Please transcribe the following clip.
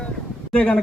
కనుక.